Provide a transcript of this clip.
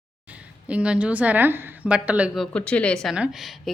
ఇంకొంచెం చూసారా బట్టలు కుర్చీలు వేసాను.